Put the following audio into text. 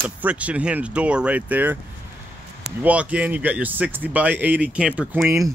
The friction hinge door right there. You walk in, you've got your 60 by 80 CamperQueen.